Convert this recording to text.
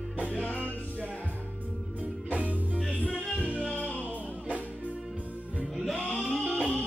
Beyond the sky. It's been a long, long.